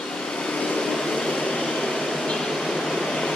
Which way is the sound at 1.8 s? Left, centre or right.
Centre.